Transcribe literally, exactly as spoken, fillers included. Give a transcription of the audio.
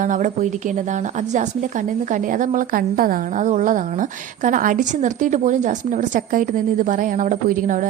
അവിടെ പോയിരിക്കേണ്ടതാണ്. അത് ജാസ്മിന്റെ കണ്ണിൽ നിന്ന് കണ്ണി അത് നമ്മൾ കണ്ടതാണ്, അതുള്ളതാണ്. കാരണം അടിച്ച് നിർത്തിയിട്ട് പോലും ജാസ്മിൻ അവിടെ സ്റ്റക്കായിട്ട് നിന്ന് ഇത് പറയാണ്, അവിടെ പോയിരിക്കണം, അവിടെ.